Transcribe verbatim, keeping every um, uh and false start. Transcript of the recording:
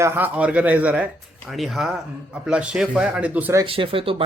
हा ऑर्गनायझर आहे आणि हा आपला शेफ आहे आणि दुसरा एक शेफ आहे तो.